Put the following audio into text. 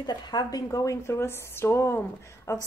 That have been going through a storm of